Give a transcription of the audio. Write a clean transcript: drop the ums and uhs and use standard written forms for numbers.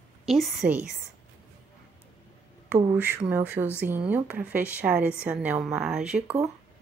e 6. Puxo meu fiozinho para fechar esse anel mágico.